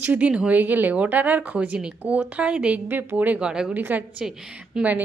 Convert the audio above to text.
কিছুদিন হয়ে গেলে ওটার আর খোঁজ নেই, কোথায় দেখবে পড়ে গড়াগড়ি খাচ্ছে। মানে।